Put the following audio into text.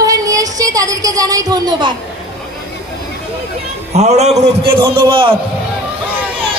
নিয়ে এসছে, তাদেরকে জানাই ধন্যবাদ। হাওড়া গ্রুপকে ধন্যবাদ।